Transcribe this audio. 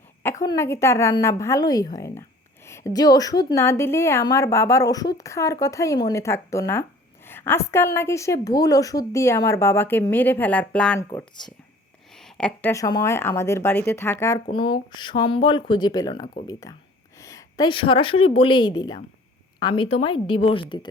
এখন নাকি তার রান্না ভালোই হয় না। যে ওষুধ না দিলে আমার বাবার ওষুধ খাওয়ার কথাই মনে থাকতো না, আজকাল নাকি সে ভুল ওষুধ দিয়ে আমার বাবাকে মেরে ফেলার প্ল্যান করছে। একটা সময় আমাদের বাড়িতে থাকার কোনো সম্বল খুঁজে পেল না কবিতা। তাই সরাসরি বলেই দিলাম, আমি তোমায় ডিভোর্স দিতে।